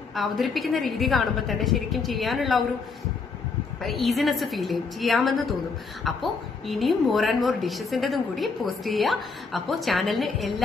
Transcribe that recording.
അവതരിപ്പിക്കുന്ന രീതി കാണുമ്പോൾ തന്നെ ശരിക്കും ചെയ്യാനുള്ള ഒരു ഈസിനെസ് ഫീൽ ചെയ്യും, ചെയ്യാമെന്ന് തോന്നും. അപ്പോൾ ഇനിയും more and more ഡിഷസിന്റെതും കൂടി പോസ്റ്റ് ചെയ്യുക. അപ്പോൾ ചാനലിന് എല്ലാ